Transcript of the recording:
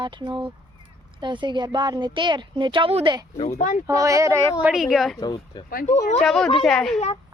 8, 9, 10, 11, 12 ને 13 ને 14. 14. હવે એ એક પડી ગયો. 14 થયા. 14 થયા.